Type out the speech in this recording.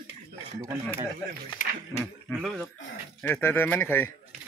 Tai to imani khai.